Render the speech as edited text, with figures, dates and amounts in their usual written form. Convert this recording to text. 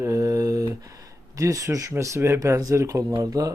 Dil sürçmesi ve benzeri konularda.